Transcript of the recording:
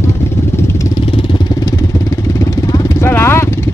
Sarà?